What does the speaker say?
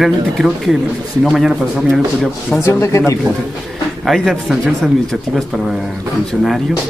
Realmente creo que si no mañana pasado mañana podría... ¿Sanción de qué tipo? Hay sanciones administrativas para funcionarios.